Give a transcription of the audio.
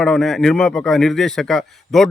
ಮಾಡವನೆ, ನಿರ್ಮಾಪಕ, ನಿರ್ದೇಶಕ, ದೊಡ್ಡ.